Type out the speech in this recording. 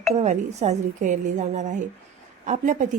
शुक्रवारी साजरी केली जाणार आहे. आपल्या पती.